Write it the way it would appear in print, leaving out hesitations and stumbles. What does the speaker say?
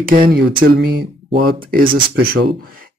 Can you tell me what is special؟